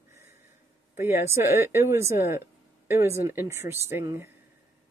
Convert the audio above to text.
But yeah, so it was an interesting